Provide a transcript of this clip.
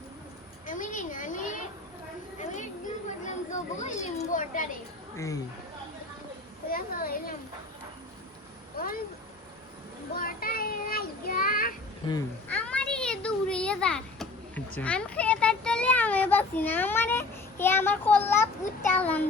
আমি দিই না, আমি একদিন করলাম জব কইলাম বটারে। চালাইলাম অন বটারে লাইগা। আমারই দৌড়ে যার। আচ্ছা। আমি খেয়ে তার তলে আমি বাঁচি না, আমারে হে আমার কল্লা উঠালাম।